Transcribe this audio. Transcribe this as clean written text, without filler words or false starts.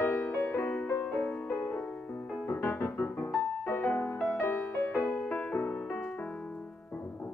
(no speech)